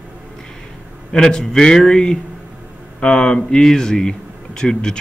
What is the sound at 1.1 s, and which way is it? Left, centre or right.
Speech, centre.